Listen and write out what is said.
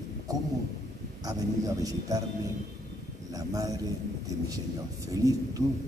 ¿Cómo ha venido a visitarme la madre de mi Señor? Feliz tú.